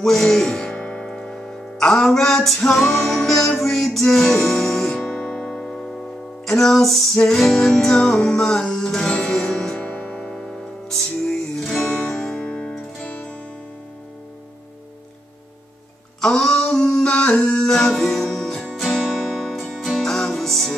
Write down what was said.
Way. I write home every day, and I'll send all my loving to you. All my loving I will send.